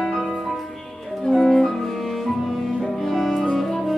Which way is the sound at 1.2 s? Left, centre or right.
Centre.